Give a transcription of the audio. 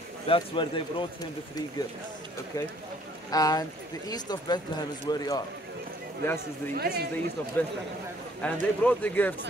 That's where they brought him the three gifts, okay? And the east of Bethlehem is where we are. This is the east of Bethlehem. And they brought the gifts.